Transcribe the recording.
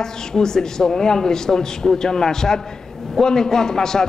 Cursos eles estão lendo, eles estão discutindo Machado. Quando encontram Machado